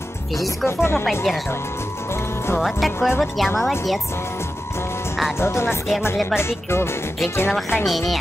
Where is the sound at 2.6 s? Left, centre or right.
Centre.